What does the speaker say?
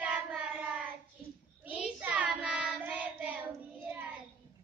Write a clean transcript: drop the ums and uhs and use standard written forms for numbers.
Kamaráti, my sa máme veľmi radi.